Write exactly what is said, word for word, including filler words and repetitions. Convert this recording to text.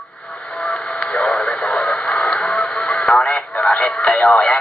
Joo, hyvin tulee. No niin, hyvä sitten joo.